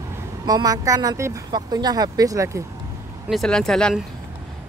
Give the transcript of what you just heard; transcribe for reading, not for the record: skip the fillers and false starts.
Mau makan nanti waktunya habis lagi. Ini jalan-jalan.